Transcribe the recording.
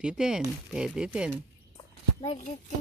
Din. Pwede din. Pwede.